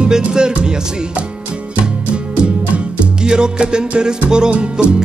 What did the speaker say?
Vencerme así. Quiero que te enteres pronto.